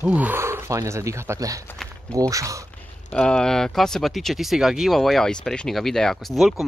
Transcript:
Fajn je zadihati takle goša. Kar se pa tiče tistega giveawaya iz prejšnjega videa, ko sem Volkom.